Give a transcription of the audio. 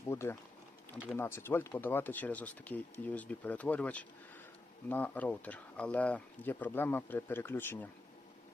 Буде 12 вольт подавати через ось такий USB-перетворювач на роутер. Але є проблема при переключенні.